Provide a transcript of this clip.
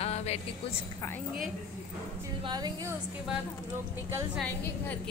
बैठ के कुछ खाएंगे, चिल मारेंगे, उसके बाद हम लोग निकल जाएंगे घर के।